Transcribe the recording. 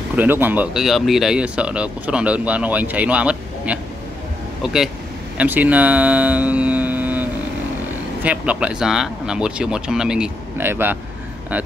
Đến lúc mà mở cái âm ly đấy sợ nó có suất đòn đơn qua nó đánh cháy loa mất nhé. Ok, em xin phép đọc lại giá là 1.150.000 đấy, và.